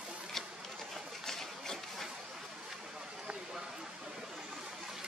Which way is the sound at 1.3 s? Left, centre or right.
Centre.